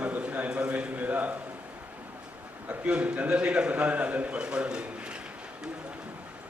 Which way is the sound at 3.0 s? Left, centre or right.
Right.